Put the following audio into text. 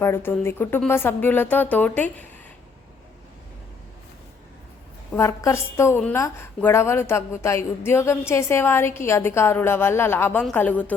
పడుతుంది. కుటుంబ సభ్యులతో, తోటి వర్కర్స్తో ఉన్న గొడవలు తగ్గుతాయి. ఉద్యోగం చేసేవారికి అధికారుల వల్ల లాభం కలుగుతుంది.